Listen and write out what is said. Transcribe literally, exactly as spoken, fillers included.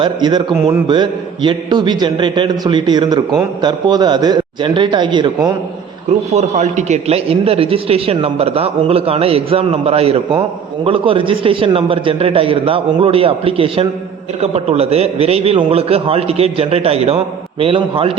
இதற்கு முன்பு yet to be ஜென்ரேட்டட்னு சொல்லிட்டு இருந்திருக்கும். தற்போது அது ஜென்ரேட் ஆகியிருக்கும். Group four hall டிக்கெட்டில் இந்த ரிஜிஸ்ட்ரேஷன் நம்பர் தான் உங்களுக்கான எக்ஸாம் நம்பராக இருக்கும். உங்களுக்கும் registration number generate ஆகியிருந்தால் உங்களுடைய அப்ளிகேஷன் ஏற்கப்பட்டுள்ளது. விரைவில் உங்களுக்கு hall ticket generate ஆகிடும். மேலும் ஹால்.